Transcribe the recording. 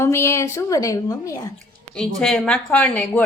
મમ્મીએ શું બનાવ્યું મમ્મી આ? ઈ છે માખણ ને ગોળ.